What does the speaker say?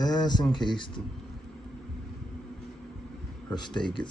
Just in case her stay gets